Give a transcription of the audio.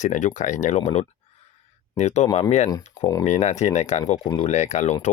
สิ้นอายุขัยยังโลกมนุษย์ นิวโตหมาเมียนคงมีหน้าที่ในการควบคุมดูแลการลงโท